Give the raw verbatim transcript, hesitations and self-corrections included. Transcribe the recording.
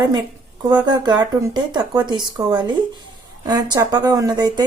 ఎక్కువగా ఘాటు ఉంటే తక్కువ తీసుకోవాలి, చప్పగా ఉన్నదైతే.